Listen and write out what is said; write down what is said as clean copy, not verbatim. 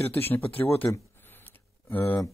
Патріотичні патріоти.